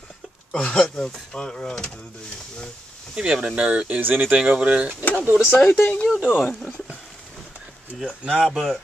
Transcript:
What the fuck wrong with this nigga, bro? He be having a nerve. Is anything over there? Nigga, I'm doing the same thing you doing. Yeah, nah, but.